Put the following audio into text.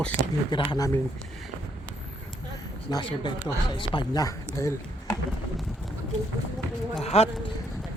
Sa tinitirahan namin nasod na ito sa Espanya dahil lahat.